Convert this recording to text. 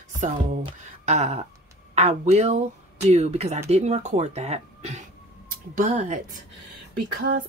So I will do, because I didn't record that, but because